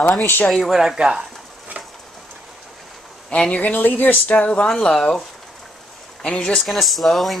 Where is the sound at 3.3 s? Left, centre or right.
Left.